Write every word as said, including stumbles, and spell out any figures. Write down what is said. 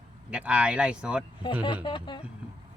อยากอายไล่สด